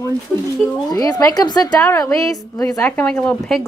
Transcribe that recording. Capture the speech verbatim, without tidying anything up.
Jeez, make him sit down at least. He's acting like a little pig.